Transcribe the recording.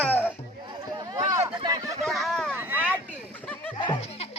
ஆட்டி.